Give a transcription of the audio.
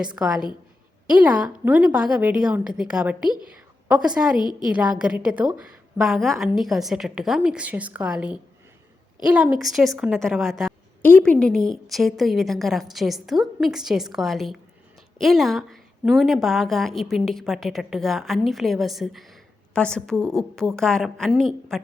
చేసుకోవాలి. ఇలా నూనె బాగా వేడిగా ఉంటుంది కాబట్టి ఒకసారి ఇలా గరిటెతో బాగా అన్నీ కలిసేటట్టుగా మిక్స్ చేసుకోవాలి. ఇలా మిక్స్ చేసుకున్న తర్వాత ఈ పిండిని చేత్తో ఈ విధంగా రఫ్ చేస్తూ మిక్స్ చేసుకోవాలి. ఇలా నూనె బాగా ఈ పిండికి పట్టేటట్టుగా అన్ని ఫ్లేవర్స్, పసుపు, ఉప్పు, కారం అన్నీ.